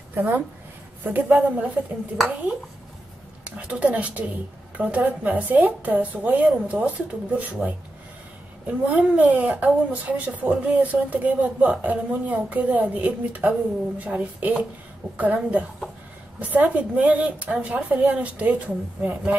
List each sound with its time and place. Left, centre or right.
0.1 s a woman's voice: right
3.4 s speech: right